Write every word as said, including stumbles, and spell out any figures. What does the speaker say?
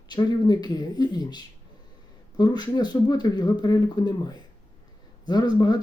Чарівники і інші. Порушення суботи в його переліку немає. Зараз багато.